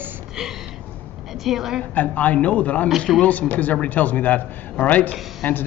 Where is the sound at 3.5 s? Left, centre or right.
Centre.